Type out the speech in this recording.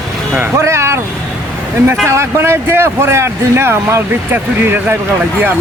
হ্যাঁ। পরে আর এমনি চালাক বানাই দিয়ে পরে আর দিনা মাল বেচা চুরি যাইব লাগিয়া।